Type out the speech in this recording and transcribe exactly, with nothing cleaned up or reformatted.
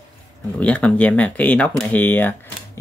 Lục giác năm gem ha. Cái inox này thì.